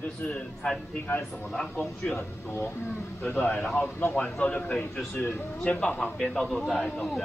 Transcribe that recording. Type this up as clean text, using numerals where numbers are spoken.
就是餐厅还是什么的，它工具很多，对不对？然后弄完之后就可以，就是先放旁边，到时候再来弄这样。